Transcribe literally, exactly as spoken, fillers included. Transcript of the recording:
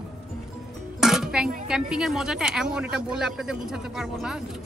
Camping এর মজাটা এমন, এটা বলে আপনাদের বোঝাতে পারবো না।